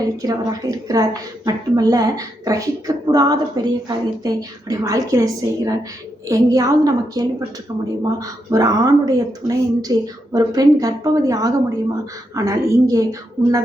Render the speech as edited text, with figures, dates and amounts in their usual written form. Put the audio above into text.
அளிக்கிறவராக இருக்கிறார். மட்டுமல்ல, கிரகிக்கக்கூடாத பெரிய காரியத்தை அவருடைய வாழ்க்கையில செய்கிறார். எங்கேயாவது நம்ம கேள்விப்பட்டிருக்க முடியுமா? ஒரு ஆணுடைய துணையின்றி ஒரு பெண் கர்ப்பவதி ஆக முடியுமா? ஆனால் இங்கே உன்னத.